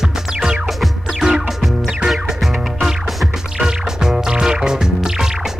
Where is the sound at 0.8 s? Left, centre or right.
Centre.